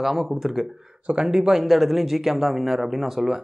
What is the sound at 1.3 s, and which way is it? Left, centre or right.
Speech, centre.